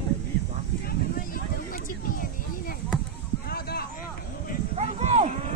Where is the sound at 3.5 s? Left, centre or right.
Left.